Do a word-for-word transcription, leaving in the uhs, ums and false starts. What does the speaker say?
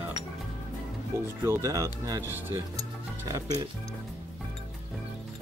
Holes drilled out. Now just to tap it.